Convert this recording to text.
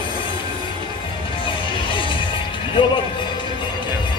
4番。